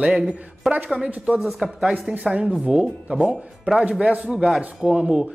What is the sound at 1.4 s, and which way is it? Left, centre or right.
Speech, centre.